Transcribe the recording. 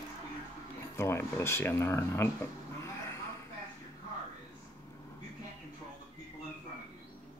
Don't want to be able to see on there or not, but No matter how fast your car is, you can't control the people in front of you.